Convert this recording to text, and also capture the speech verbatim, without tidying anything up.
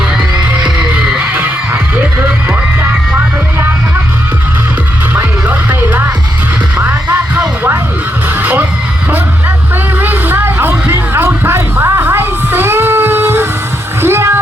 อันนี้คือผลจากความพยายามนะครับ ไม่ลดไม่ละ มานะเข้าไว้ อดทน และมีวินัย เอาจริงเอาชัย มาให้สี เขียว